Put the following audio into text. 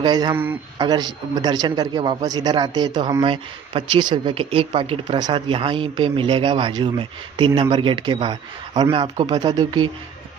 Guys हम अगर दर्शन करके वापस इधर आते हैं तो हमें 25 रुपये के एक पैकेट प्रसाद यहाँ ही पे मिलेगा बाजू में 3 नंबर गेट के बाहर। और मैं आपको बता दूं कि।